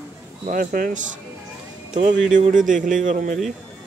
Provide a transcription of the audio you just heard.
Bye friends, तो वो video देख ली करो मेरी।